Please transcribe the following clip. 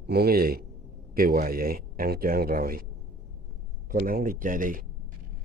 Muốn cái gì? Kêu hoài vậy, ăn cho ăn rồi. Có nắng đi chơi đi.